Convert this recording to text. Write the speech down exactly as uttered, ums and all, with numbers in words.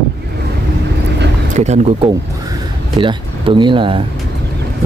Cái thân cuối cùng thì đây, tôi nghĩ là.